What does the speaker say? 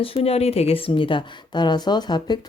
순열이 되겠습니다. 따라서 4